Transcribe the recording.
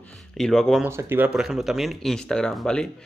Y luego vamos a activar, por ejemplo, también Instagram, ¿vale?